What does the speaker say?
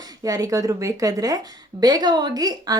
ಯಾರಿಗಾದರೂ ಬೇಕಾದರೆ ಬೇಗ ಹೋಗಿ.